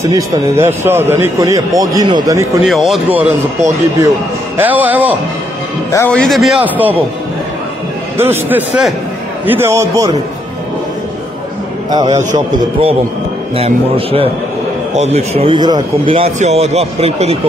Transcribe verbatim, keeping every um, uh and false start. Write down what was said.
Se ništa ne dešava, da niko nije poginuo, da niko nije odgovoran za pogibiju. Evo, evo, evo, idem i ja s tobom. Držite se, ide odbornik. Evo, ja ću opet da probam. Ne može. Odlično igrana kombinacija ova dva pripadnika.